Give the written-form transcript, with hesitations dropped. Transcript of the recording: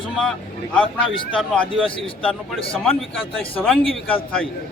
આપણા વિસ્તારનો, આદિવાસી વિસ્તારનો પણ એક સમાન વિકાસ થાય, સર્વાંગી વિકાસ થાય.